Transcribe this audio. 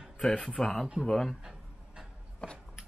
Pfeifen vorhanden waren.